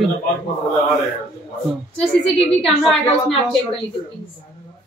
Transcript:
Sir CCTV camera आएगा, उसमें आप चेक कर लीजिए प्लीज।